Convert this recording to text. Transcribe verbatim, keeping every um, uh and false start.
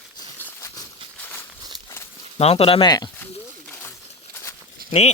น้องตัวได้แม่ นี่